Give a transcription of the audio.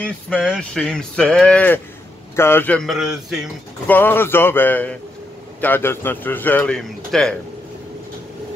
Smešim se, kaže mrzim vozove, tada znači želim te.